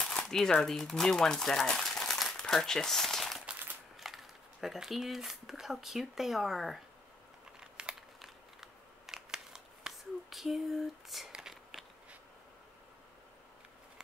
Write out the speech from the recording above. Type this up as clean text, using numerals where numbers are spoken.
These are the new ones that I purchased. So I got these. Look how cute they are. So cute.